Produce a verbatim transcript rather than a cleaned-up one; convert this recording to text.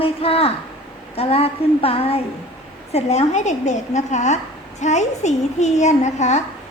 เลยค่ะ ก็ลากขึ้นไป เสร็จแล้วให้เด็กๆนะคะ ใช้สีเทียนนะคะ